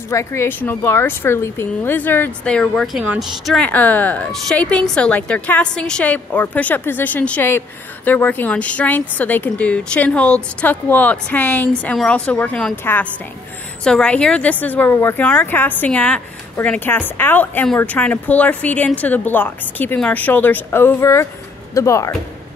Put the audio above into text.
Recreational bars for leaping lizards. They are working on shaping, so like their casting shape or push-up position shape. They're working on strength so they can do chin holds, tuck walks, hangs, and we're also working on casting. So right here, this is where we're working on our casting at. We're gonna cast out and we're trying to pull our feet into the blocks, keeping our shoulders over the bar.